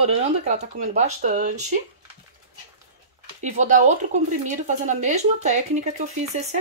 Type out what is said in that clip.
Que ela tá comendo bastante. E vou dar outro comprimido fazendo a mesma técnica que eu fiz esse.